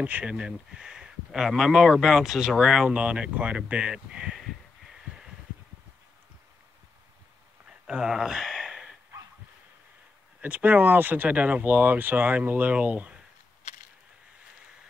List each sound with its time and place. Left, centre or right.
0.0 s speech: centre
7.6 s a sound: centre
10.4 s speech: centre